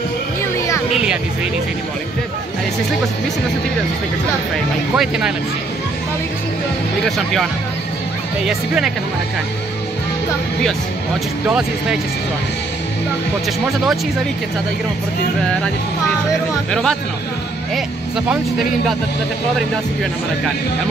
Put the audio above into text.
Milijan. Milijan, izvini, molim te. A jesi slikao, mislim da sam ti vidio da si slikaš sa trofejima. I koji ti je najlepši? Pa Liga šampiona. Liga šampiona. E, jesi bio nekad na Marakani? Da. Bio si. Hoćeš dolaziti sledeće sezone? Da. Hoćeš možda doći i za vikend sada igramo protiv Radničkog Pa, verovatno. Verovatno. E, zapamtit ću da vidim da te proverim da si bio na Marakani. Jel